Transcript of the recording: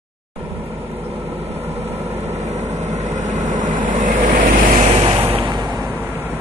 (no speech)